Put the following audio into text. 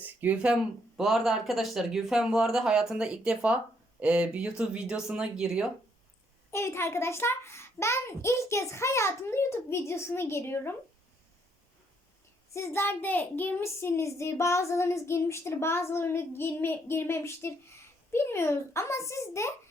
Gülfem bu arada arkadaşlar, Gülfem bu arada hayatında ilk defa bir YouTube videosuna giriyor. Evet arkadaşlar, ben ilk kez hayatımda YouTube videosuna giriyorum. Sizler de girmişsinizdir. Bazılarınız girmiştir, bazılarınız girmemiştir. Bilmiyoruz ama siz de.